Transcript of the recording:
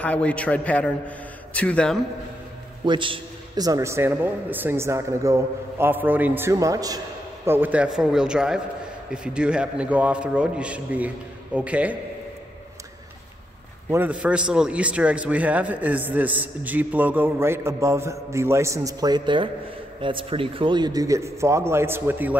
Highway tread pattern to them, which is understandable. This thing's not going to go off-roading too much, but with that four-wheel drive, if you do happen to go off the road, you should be okay. One of the first little Easter eggs we have is this Jeep logo right above the license plate there. That's pretty cool. You do get fog lights with the